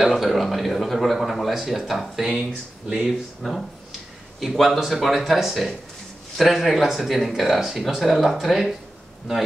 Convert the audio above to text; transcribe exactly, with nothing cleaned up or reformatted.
De los verbos, la mayoría de los verbos le ponemos la S y ya está. Thinks, lives, ¿no? ¿Y cuándo se pone esta S? Tres reglas se tienen que dar. Si no se dan las tres, no hay.